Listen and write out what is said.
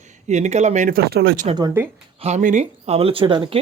ఈ ఎన్నికల మేనిఫెస్టోలో ఇచ్చినటువంటి హామీని అమలు చేయడానికి.